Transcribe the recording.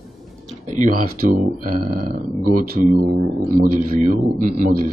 You have to go to your model view.